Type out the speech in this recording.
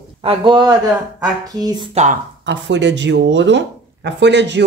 Agora, aqui está a folha de ouro. A folha de